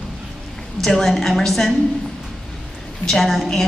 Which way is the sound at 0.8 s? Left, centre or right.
Centre.